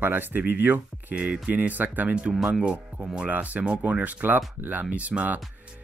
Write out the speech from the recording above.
Para este vídeo, que tiene exactamente un mango como la Semok Owners Club, la misma.